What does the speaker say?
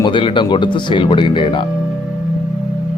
முதலிடம் கொடுத்து செயல்படுகின்றேனா?